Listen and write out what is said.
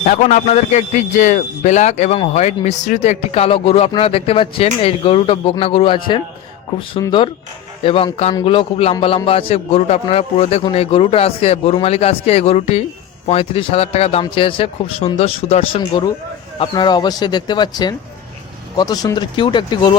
এখন আপনাদেরকে একটি যে ব্ল্যাক এবং হোয়াইট মিশ্রিত একটি কালো গরু আপনারা দেখতে পাচ্ছেন। এই গরুটা বকনা গরু আছে, খুব সুন্দর এবং কানগুলো খুব লম্বা লম্বা আছে। গরুটা আপনারা পুরো দেখুন। এই গরুটা আজকে গরু মালিক আজকে এই গরুটি 35,000 টাকা দাম চেয়েছে। খুব সুন্দর সুদর্শন গরু, আপনারা অবশ্যই দেখতে পাচ্ছেন কত সুন্দর কিউট একটি গরু।